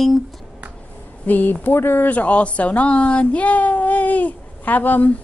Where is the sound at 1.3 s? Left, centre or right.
Left.